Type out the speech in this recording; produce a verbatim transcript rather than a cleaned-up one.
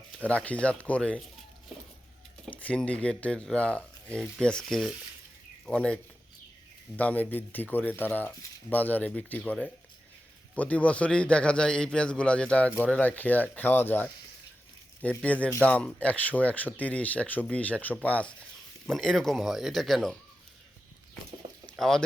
রাখিজাত করে সিন্ডিকেটেররা এই পেঁয়াজকে অনেক দামে বৃদ্ধি করে তারা বাজারে বিক্রি করে। প্রতি বছরই দেখা যায় এই পেঁয়াজগুলা যেটা ঘরে রাখে খাওয়া যায়, এই পেঁয়াজের দাম একশো, একশো তিরিশ, একশো বিশ, একশো পাঁচ, মানে এরকম হয়। এটা কেন? আমাদের।